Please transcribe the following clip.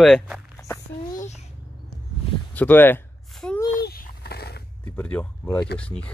To je? Sníh. Co to je? Sníh. Ty brďo, v létě sníh.